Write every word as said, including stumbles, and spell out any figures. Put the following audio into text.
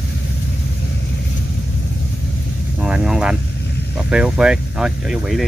Ngon lành ngon lành. Cà phê phê. Thôi cho vô bị đi.